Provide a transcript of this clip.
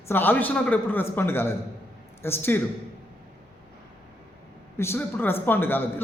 సరే, ఆ విషయంలో అక్కడ ఎప్పుడు రెస్పాండ్ కాలేదు. ఎస్టీలు విషయంలో ఎప్పుడు రెస్పాండ్ కాలేదు.